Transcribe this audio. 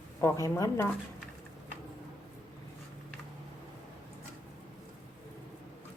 ออกให้หมดเนาะ